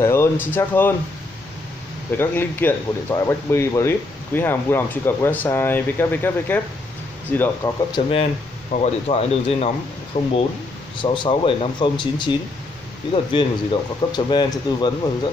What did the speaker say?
Hơn, chính xác hơn về các linh kiện của điện thoại BlackBerry Priv, quý hàng vui lòng truy cập website www.didongcaocap.vn hoặc gọi điện thoại đường dây nóng 04 6675099. Kỹ thuật viên của di động cao cấp.vn sẽ tư vấn và hướng dẫn.